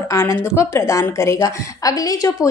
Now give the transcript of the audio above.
आनंद को प्रदान करेगा। अगली जो